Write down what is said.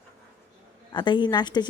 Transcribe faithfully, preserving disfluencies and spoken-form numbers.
आता ही नाश्त्याची.